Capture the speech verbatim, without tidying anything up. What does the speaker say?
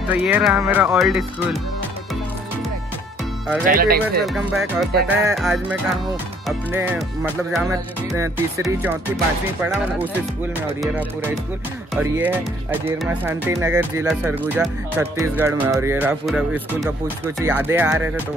तो ये रहा मेरा old school. Alright welcome back. और पता है आज मैं कहाँ हूँ, अपने मतलब जहाँ मैं तीसरी चौथी पाँचवीं पढ़ा हूँ उस स्कूल में। और ये रहा पूरा स्कूल। और ये है अजेरमा शांति नगर, जिला सरगुजा, छत्तीसगढ़ में। और ये रहा पूरा स्कूल का कुछ कुछ यादें आ रहे थे तो।